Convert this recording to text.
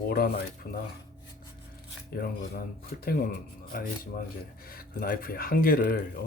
모라 나이프나 이런 거는 풀탱은 아니지만 이제 그 나이프의 한계를.